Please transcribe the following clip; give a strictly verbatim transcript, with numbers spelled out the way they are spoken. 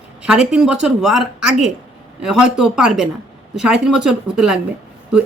সাড়ে তিন বছর হওয়ার আগে হয়তো পারবে না, তো সাড়ে তিন বছর হতে লাগবে। তো।